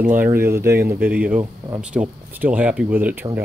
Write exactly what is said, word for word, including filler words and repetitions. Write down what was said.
Liner the other day in the video. I'm still still happy with it. It turned out.